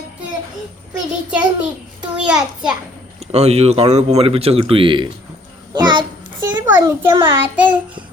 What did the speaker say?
പിടിച്ച നിട്ടു അച്ഛ. അയ്യോ, കാണുന്ന പൂമാല പിടിച്ചാൽ കിട്ടൂയേ. അച്ഛൻ പൊന്നിച്ച മാത്രം.